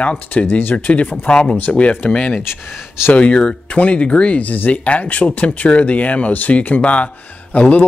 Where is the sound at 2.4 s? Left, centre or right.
Left.